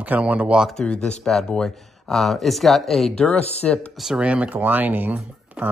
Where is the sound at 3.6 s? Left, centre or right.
Left.